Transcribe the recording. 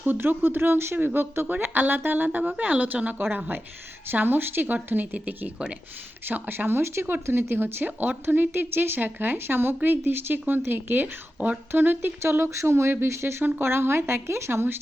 ক্ষুদ্র ক্ষুদ্র অংশে বিভক্ত করে আলাদা আলাদাভাবে আলোচনা করা হয়। সামষ্টিক অর্থনীতিতে কি করে? সামষ্টিক অর্থনীতি হচ্ছে অর্থনীতির যে শাখায় সামগ্রিক দৃষ্টিকোণ থেকে অর্থনৈতিক চলক সমূহের বিশ্লেষণ করা হয় তাকে সামষ্টিক।